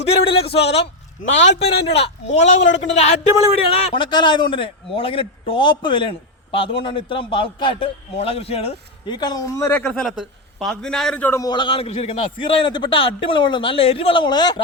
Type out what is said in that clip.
പുതിയൊരു വീഡിയോയിലേക്ക് സ്വാഗതം. 40,000 രൂപ മുളക് എടുക്കേണ്ട ഒരു അടിപൊളി വീഡിയോ. ഓണക്കാലമായതുകൊണ്ട് തന്നെ മുളകിന് ടോപ്പ് വിലയാണ്. അപ്പൊ അതുകൊണ്ടാണ് ഇത്രയും ബൾക്കായിട്ട് മുളക് കൃഷി ചെയ്യണത്. ഈ കാണുന്ന 1.5 ഏക്കർ സ്ഥലത്ത് 10,000 ചോട് മുളകാണ് കൃഷി ചെയ്തിരിക്കുന്നത്. സീറോ ഇനത്തിൽപ്പെട്ട അടിപൊളി മുളക്, നല്ല എരിവുള്ള മുളക്.